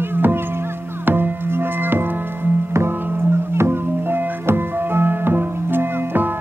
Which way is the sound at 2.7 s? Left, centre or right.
Right.